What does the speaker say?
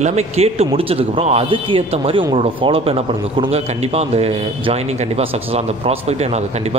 எல்லாமே கேட்டு முடிச்சதுக்கப்புறம் அதுக்கு ஏற்ற மாதிரி உங்களோட ஃபாலோஅப் என்ன பண்ணுங்க, கொடுங்க. கண்டிப்பாக அந்த ஜாயினிங் கண்டிப்பாக சக்ஸஸ், அந்த ப்ராஸ்பெக்ட் என்ன அது கண்டிப்பாக.